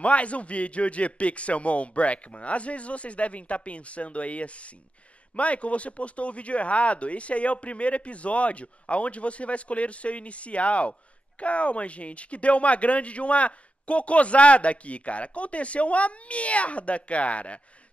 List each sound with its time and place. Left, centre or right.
0.0 s speech: left